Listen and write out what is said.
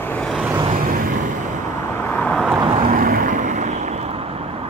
(no speech)